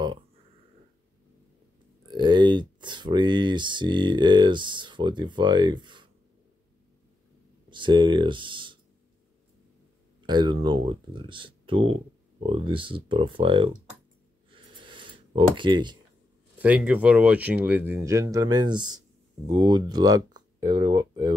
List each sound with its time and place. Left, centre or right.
2.0 s speech: centre
7.7 s speech: centre
10.2 s speech: centre
14.5 s a sound: centre
16.5 s speech: centre